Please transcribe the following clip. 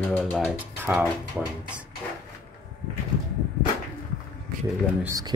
Light PowerPoint. Okay, let me skip.